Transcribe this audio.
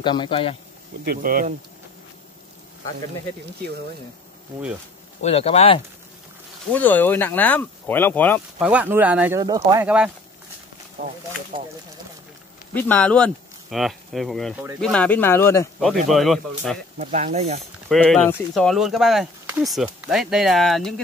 Cầm máy quay đây. Vẫn tuyệt vời. Cân này hết thì cũng chịu thôi nhỉ. Ui giời. Ui giời các bác ơi. Ui giời ôi nặng lắm. Khói lắm, khói lắm. Khói quá, nuôi đà này cho đỡ khói này các bác. Bít mà luôn. À, đây mọi người. Bít mà luôn đây. Quá tuyệt vời luôn. À. Mặt vàng đây nhỉ. Mặt vàng xịn sò luôn các bác ơi. Đấy, đây là những cái.